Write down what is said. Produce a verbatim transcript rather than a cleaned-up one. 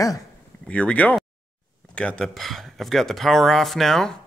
Yeah, here we go. I've got the, I've got the power off now.